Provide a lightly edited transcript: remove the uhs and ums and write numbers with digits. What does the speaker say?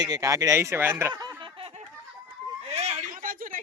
કે આગળ આવી છે વાંદરા.